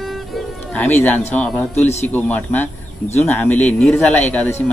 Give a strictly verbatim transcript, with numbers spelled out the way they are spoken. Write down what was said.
हामी जान्छौँ अब तुलसीको मठमा, जुन हामीले निर्जला एकादशीमा।